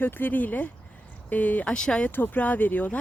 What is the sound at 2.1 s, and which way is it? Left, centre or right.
Speech, left.